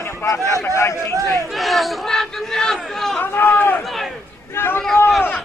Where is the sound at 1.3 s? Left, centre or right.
Centre.